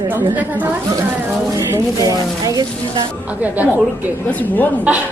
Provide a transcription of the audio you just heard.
영국에서 사왔어요. 너무 좋아요. 알겠습니다. 아, 그냥 내가 고를게. 나 지금 뭐 하는 거야?